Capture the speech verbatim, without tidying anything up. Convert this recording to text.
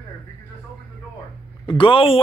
If you could just open the door. Go away.